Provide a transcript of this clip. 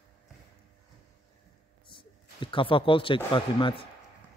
Bir kafa kol çek bakayım hadi.